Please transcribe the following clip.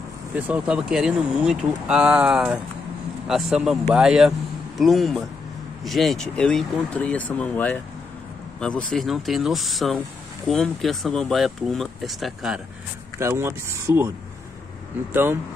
O pessoal tava querendo muito a samambaia pluma. Gente, eu encontrei a samambaia, mas vocês não têm noção como que a samambaia pluma está cara. Tá um absurdo. Então,